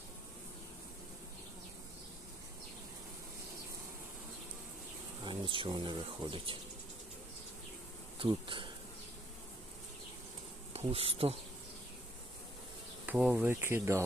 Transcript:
А нічого не виходить. Тут пусто. Повикидав.